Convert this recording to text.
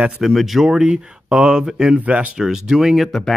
That's the majority of investors doing it the